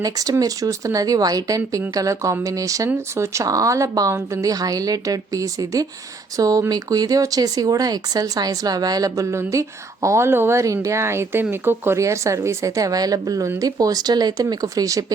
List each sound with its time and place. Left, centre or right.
0.0 s speech: right
9.3 s speech: right
10.6 s speech: right
11.9 s speech: right